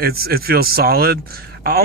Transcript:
It feels solid.